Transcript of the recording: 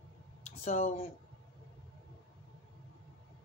So.